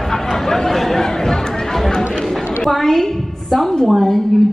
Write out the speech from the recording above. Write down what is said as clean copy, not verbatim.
Find someone you